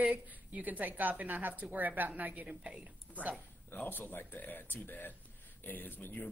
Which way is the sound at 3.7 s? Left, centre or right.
Left.